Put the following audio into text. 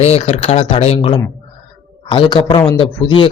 கற்கால தடயங்களும் அதுக்கப்புறம் வந்த புதிய.